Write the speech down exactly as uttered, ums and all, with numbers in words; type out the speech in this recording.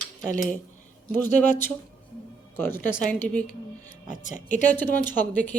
তাহলে বুঝতে পারছো কতটা সায়েন্টিফিক? আচ্ছা, এটা হচ্ছে তোমার ছক দেখে।